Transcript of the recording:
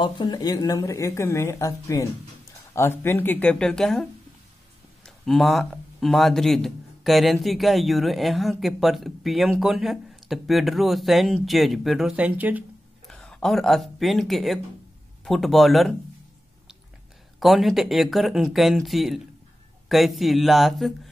Option number 1 में Spain. Spain की capital क्या है? माद्रिद। करेंसी क्या है? यूरो। यहाँ के पीएम कौन है? तो पेड्रो सैंचेज, पेड्रो सैंचेज। और स्पेन के एक फुटबॉलर कौन है? तो एकर कैसिलास।